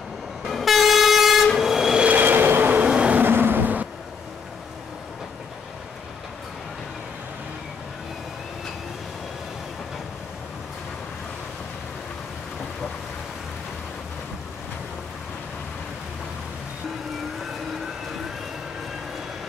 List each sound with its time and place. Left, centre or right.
0.5 s train: centre
2.0 s train: right
2.9 s vehicle: right
3.2 s vehicle: right